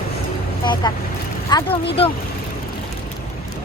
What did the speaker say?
അതും ഇതും.